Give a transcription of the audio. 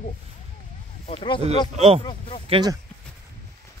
들어갔어, 들어갔어, 들어갔어, 들어갔어. 괜찮.